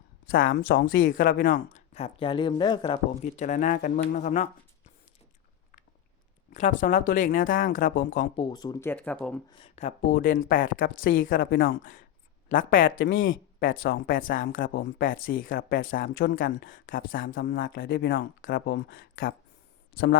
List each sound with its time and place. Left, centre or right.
0.3 s speech: left
1.3 s speech: left
6.5 s speech: left
8.4 s speech: centre
9.5 s speech: left
13.0 s speech: left
13.6 s speech: left
14.7 s speech: left
15.0 s speech: left
16.1 s speech: left
16.4 s speech: left